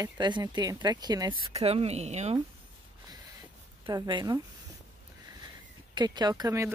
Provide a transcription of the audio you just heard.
A gente entra aqui nesse caminho. Tá vendo? Que aqui é o caminho do